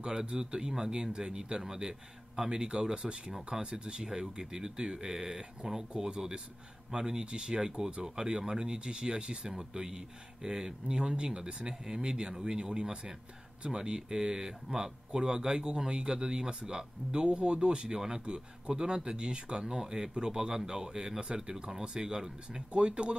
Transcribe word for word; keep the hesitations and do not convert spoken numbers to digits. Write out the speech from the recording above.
からずっと今現在に至るまで、アメリカ裏組織の間接支配を受けているという、えー、この構造です。マル日支配構造、あるいはマル日支配システムといい、えー、日本人がですね、メディアの上におりません。つまり、えーまあ、これは外国の言い方で言いますが、同胞同士ではなく、異なった人種間の、えー、プロパガンダを、えー、なされている可能性があるんですね。こういったこと。